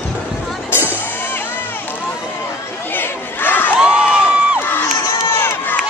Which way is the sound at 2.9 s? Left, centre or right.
Left.